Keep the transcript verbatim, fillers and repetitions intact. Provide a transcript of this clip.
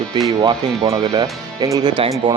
சுற்றி வாக்கிங் போனதில் எங்களுக்கு டைம் போனது.